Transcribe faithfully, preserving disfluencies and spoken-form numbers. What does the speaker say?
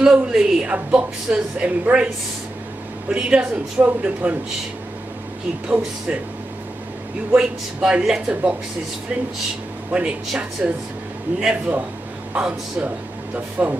Slowly a boxer's embrace, but he doesn't throw the punch, he posts it. You wait by letterboxes flinch when it chatters, never answer the phone.